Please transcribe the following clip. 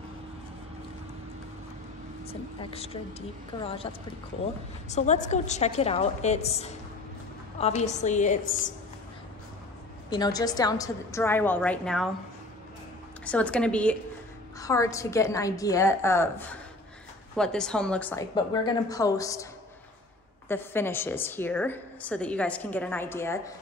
It's an extra deep garage. That's pretty cool. So let's go check it out. It's obviously, it's, you know, just down to the drywall right now. So it's gonna be hard to get an idea of what this home looks like, but we're gonna post the finishes here so that you guys can get an idea.